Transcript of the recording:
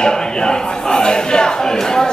Yeah.